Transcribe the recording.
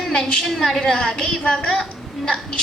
Mention ಮಾಡಿರೋ ಹಾಗೆ ಇವಾಗ.